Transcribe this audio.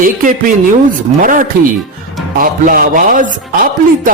AKP news Marathi, आपला आवाज आपली.